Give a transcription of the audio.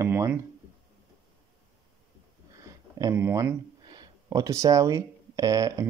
M1 M1 وتساوي.